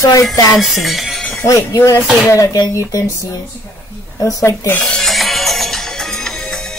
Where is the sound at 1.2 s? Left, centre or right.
Centre.